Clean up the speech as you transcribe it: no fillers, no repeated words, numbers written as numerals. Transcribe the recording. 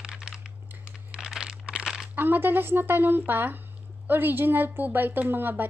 Ang madalas na tanong pa, original po ba itong mga